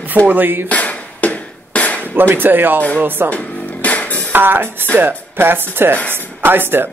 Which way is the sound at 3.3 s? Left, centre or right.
Left.